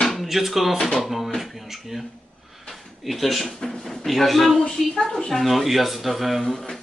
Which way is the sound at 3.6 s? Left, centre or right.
Centre.